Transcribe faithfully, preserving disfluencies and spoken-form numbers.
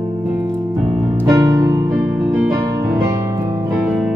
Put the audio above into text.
(no speech)